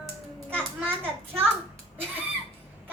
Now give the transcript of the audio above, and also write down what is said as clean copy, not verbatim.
กลับมากับช่อง